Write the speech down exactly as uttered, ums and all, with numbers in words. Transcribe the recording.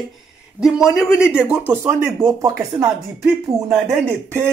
The money really dey go to Sunday Igboho pocket. Say na the people na then they pay.